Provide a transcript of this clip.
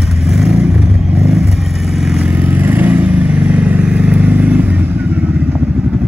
(no speech)